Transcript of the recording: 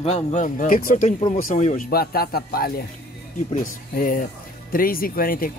Vamos. O que que o senhor tem de promoção aí hoje? Batata palha. E o preço? É R$ 3,44.